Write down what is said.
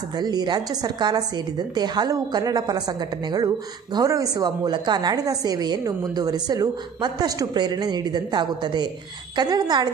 ದಲ್ಲಿ ರಾಜ್ಯ ಸರ್ಕಾರ ಸೇರಿದಂತೆ ಹಲವು ಕನ್ನಡ ಪರ ಸಂಘಟನೆಗಳು ಗೌರವಿಸುವ ಮೂಲಕ ನಾಡಿನ ಸೇವೆಯನ್ನು ಮುಂದುವರಿಸಲು ಮತ್ತಷ್ಟು ಪ್ರೇರಣೆ ನೀಡಿದಂತಾಗುತ್ತದೆ. ಕನ್ನಡ ನಾಡಿನ.